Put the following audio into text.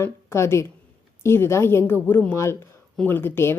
கதிர், இதுதான் எங்கள் ஊர் மால். உங்களுக்கு தேவை.